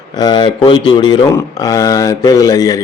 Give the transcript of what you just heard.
கோரிக்கை விடுகிறோம் தேர்தல் அதிகாரி.